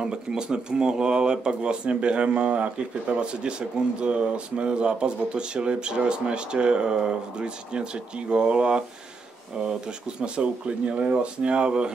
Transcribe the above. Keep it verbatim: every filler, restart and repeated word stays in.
Nám taky moc nepomohlo, ale pak vlastně během nějakých dvaceti pěti sekund jsme zápas otočili, přidali jsme ještě v druhé třetině třetí gól a trošku jsme se uklidnili vlastně a.